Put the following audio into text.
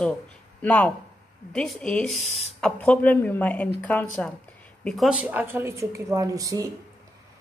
So now this is a problem you might encounter because you actually took it round. You see.